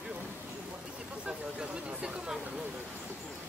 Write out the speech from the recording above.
Je vois. Et c'est pour ça que je vous dis, c'est comment.